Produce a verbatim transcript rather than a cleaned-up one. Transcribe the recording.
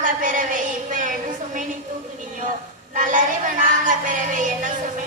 பெறவே இப்ப என்ன சுமை நீ தூக்குனியோ, நல்லறிவு நாங்க பெறவே என்ன சுமை.